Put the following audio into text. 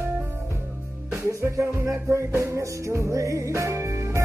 It's become that great big mystery.